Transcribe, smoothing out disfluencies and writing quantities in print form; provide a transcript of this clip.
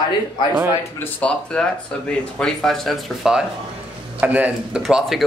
I decided to put a stop to that, so I made 25 cents for 5, and then the profit goes.